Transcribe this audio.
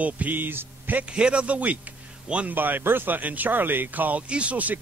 Pick Hit of the Week, won by Bertha and Charlie, called Iso.